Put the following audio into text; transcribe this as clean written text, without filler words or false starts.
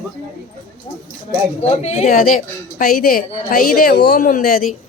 అదే అదే పైదే పైదే ఓం ఉంది అది.